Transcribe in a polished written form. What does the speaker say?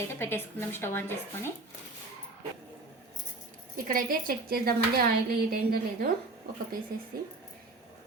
అయితే పెట్టేసుకుందాం stove on చేసుకొని. ఇక్కడైతే చెక్ చేద్దామండి ఆయిల్ హీట్ అయిందో లేదో. ఒక పీస్ వేసి.